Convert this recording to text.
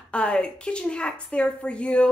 Kitchen hacks there for you.